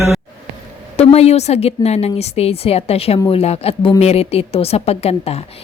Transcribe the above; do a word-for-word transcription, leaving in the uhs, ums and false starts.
Tumayo sa gitna ng stage si Atasha Muhlach at bumirit ito sa pagkanta.